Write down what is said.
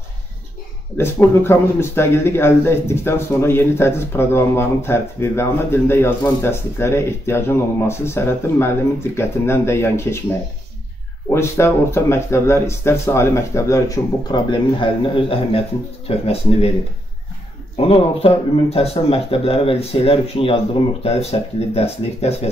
Respublikamız müstəqillik əldə etdikdən sonra yeni tədris proqramlarının tərtibi və ana dilində yazılan dərsliklərə ehtiyacın olması Sərhəddin müəllimin diqqətindən də yan keçməyib. O, istər orta məktəblər, istərsə ali məktəblər üçün bu problemin həllinə öz əhəmiyyətini töhfəsini verib. Onun orta ümumi təhsil məktəbləri və liseylər üçün yazdığı müxtəlif səpkili dərslik, dərs.